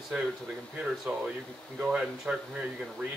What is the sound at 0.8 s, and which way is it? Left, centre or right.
Speech, centre.